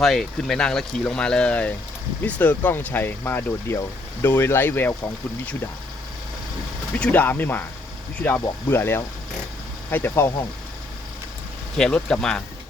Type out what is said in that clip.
ค่อยขึ้นไปนั่งแล้วขี่ลงมาเลย มิสเตอร์ก้องชัยมาโดดเดี่ยว โดยไร้แววของคุณวิชุดา วิชุดาไม่มา วิชุดาบอกเบื่อแล้ว ให้แต่เฝ้าห้อง แขรถกลับมา